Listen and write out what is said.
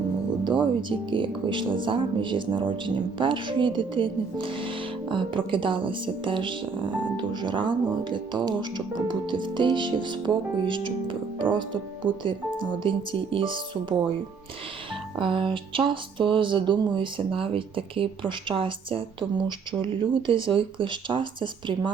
Молодою, тільки як вийшла заміж із народженням першої дитини, прокидалася теж дуже рано для того, щоб побути в тиші, в спокої, щоб просто бути наодинці із собою. Часто задумуюся навіть таки про щастя, тому що люди звикли щастя сприймати.